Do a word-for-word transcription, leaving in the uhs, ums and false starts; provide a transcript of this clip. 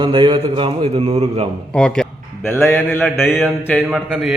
ಒಂದು ಐವತ್ತು ಗ್ರಾಮು, ಇದು ನೂರು ಗ್ರಾಮು. ಓಕೆ. ಬೆಲ್ಲ ಏನಿಲ್ಲ, ಡೈ ಅಂತ ಚೇಂಜ್ ಮಾಡ್ಕೊಂಡು.